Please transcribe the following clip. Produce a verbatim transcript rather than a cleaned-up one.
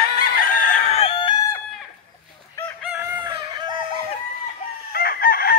(no speech)